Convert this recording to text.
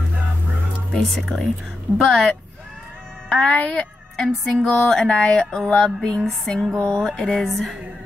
Basically. But I am single and I love being single. It is